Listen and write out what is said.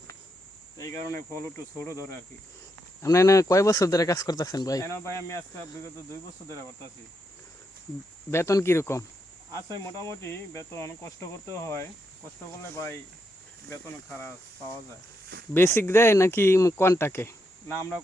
এই কারণে ফল একটু ছোটো ধরে আর কি। আপনি না কয় বছর ধরে কাজ করতেছেন ভাই? কেন ভাই, আমি আজকে বিগত 2 বছর ধরে করতেছি। বেতন কিরকম? আছে মোটামুটি বেতন, কষ্ট করতে হয়, কষ্ট করলে ভাই বেতন খারাপ পাওয়া যায়। বেসিক দেয় নাকি কন্টাকে? না, আমরা।